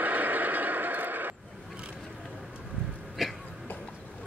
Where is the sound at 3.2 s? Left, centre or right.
Centre.